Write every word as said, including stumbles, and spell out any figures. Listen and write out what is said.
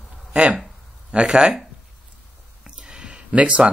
M. Okay? Next one.